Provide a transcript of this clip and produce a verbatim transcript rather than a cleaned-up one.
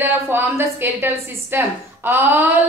Form the skeletal system. All.